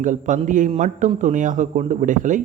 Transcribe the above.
நீங்கள் பந்தியை மட்டும் துணையாக கொண்டு விடைகளை.